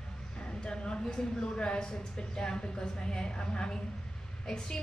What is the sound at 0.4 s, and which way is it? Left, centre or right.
A woman's voice, left.